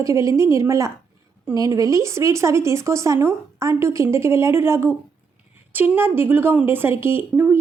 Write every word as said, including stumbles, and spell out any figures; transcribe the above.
వెళ్ళింది నిర్మల. నేను వెళ్ళి స్వీట్స్ అవి తీసుకొస్తాను అంటూ కిందకి వెళ్ళాడు రఘు. చిన్న దిగులుగా ఉండేసరికి నువ్వు.